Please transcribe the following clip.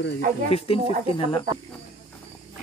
15-15 na la.